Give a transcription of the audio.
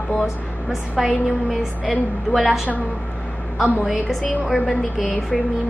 Tapos, mas fine yung mist and wala siyang amoy. Kasi yung Urban Decay, for me,